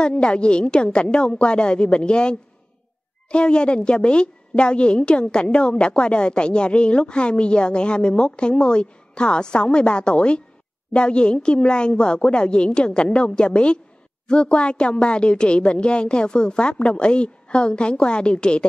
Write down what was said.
Tin đạo diễn Trần Cảnh Đôn qua đời vì bệnh gan. Theo gia đình cho biết, đạo diễn Trần Cảnh Đôn đã qua đời tại nhà riêng lúc 20 giờ ngày 21 tháng 10, thọ 63 tuổi. Đạo diễn Kim Loan, vợ của đạo diễn Trần Cảnh Đôn cho biết, vừa qua chồng bà điều trị bệnh gan theo phương pháp Đông y, hơn tháng qua điều trị tại.